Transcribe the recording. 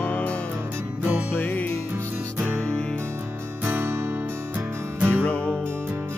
No place to stay. Heroes.